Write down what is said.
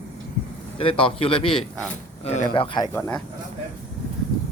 จะได้ต่อคิวเลยพี่ เดี๋ยวไปเอาไข่ก่อนนะ